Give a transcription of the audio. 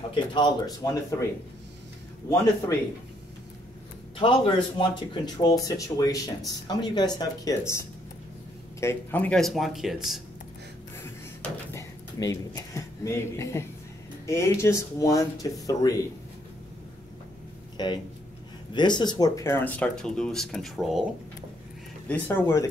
Okay, toddlers, 1 to 3. 1 to 3. Toddlers want to control situations. How many of you guys have kids? Okay, how many of you guys want kids? Maybe. Maybe. Ages 1 to 3. Okay. This is where parents start to lose control. These are where the